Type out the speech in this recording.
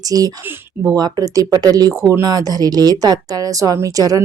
बुवा प्रतिपट लिखून धरिले तात्काळ स्वामी चरण.